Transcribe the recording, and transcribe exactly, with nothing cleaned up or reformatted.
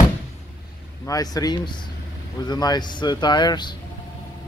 Nice rims with the nice uh, tires.